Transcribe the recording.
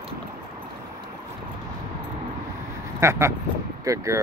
Good girl.